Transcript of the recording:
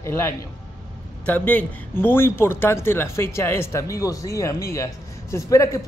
el año. También muy importante la fecha esta, amigos y amigas. Se espera que